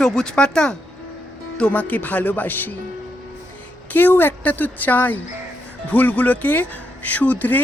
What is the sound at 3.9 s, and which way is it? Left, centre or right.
Speech, left.